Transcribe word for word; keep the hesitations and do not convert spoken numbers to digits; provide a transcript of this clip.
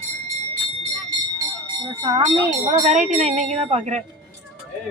சாமி, இவ்வளோ வெரைட்டி நான் இன்னைக்கு தான் பார்க்குறேன்.